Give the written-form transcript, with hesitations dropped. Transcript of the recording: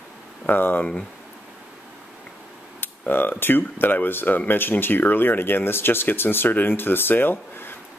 Tube that I was mentioning to you earlier, and again, this just gets inserted into the sail.